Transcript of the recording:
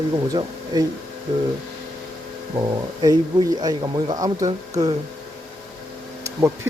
이거 뭐죠? AVI가 뭔가 아무튼 그 뭐.